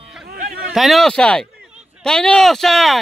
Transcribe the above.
Está en offside. Está en offside.